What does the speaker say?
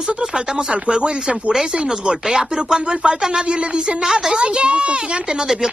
Nosotros faltamos al juego, él se enfurece y nos golpea, pero cuando él falta nadie le dice nada. Es injusto. Gigante no debió.